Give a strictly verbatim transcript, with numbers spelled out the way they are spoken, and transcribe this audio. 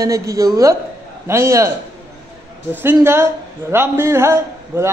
लेने की जरूरत नहीं है। जो सिंह है, जो रामवीर है, वो।